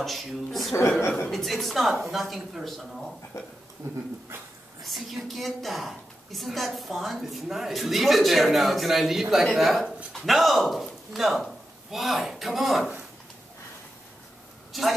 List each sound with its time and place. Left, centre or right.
0.0 s a woman's voice: centre
3.3 s speech: left
4.8 s a woman's voice: centre
14.7 s speech: centre